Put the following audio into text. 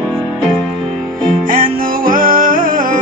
And the world.